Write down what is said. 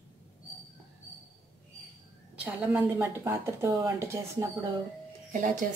చాలామంది మట్టి పాత్రతో వంట చేసినప్పుడు ఎలా చేస్తారు?